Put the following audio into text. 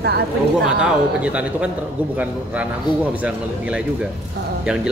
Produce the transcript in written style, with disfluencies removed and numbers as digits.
Oh, gue nggak tahu, penyitaan itu kan gue bukan ranah gue nggak bisa nilai juga. Yang jelas.